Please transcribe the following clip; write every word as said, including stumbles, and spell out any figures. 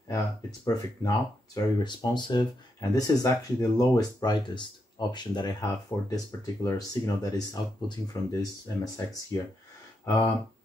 Uh, it's perfect now. It's very responsive. And this is actually the lowest brightest option that I have for this particular signal that is outputting from this M S X here. Um,